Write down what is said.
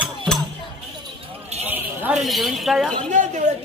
யார் என்று கவனித்தாயா?